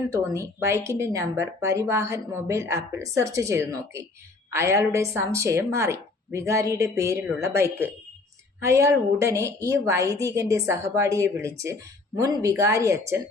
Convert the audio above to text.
തോന്നി ബൈക്കിന്റെ number Parivahan mobile ആപ്പിൽ സെർച്ച് ചെയ്തു നോക്കി. അയാളുടെ സംശയം മാറി. വികാരിയുടെ പേരിലുള്ള ബൈക്ക്. അയാൾ ഉടനെ ഈ വൈദികന്റെ സഹപാഠിയെ വിളിച്ച് മുൻ വികാരിയച്ഛൻ